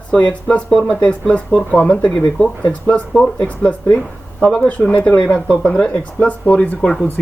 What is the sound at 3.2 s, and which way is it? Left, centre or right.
Speech, left.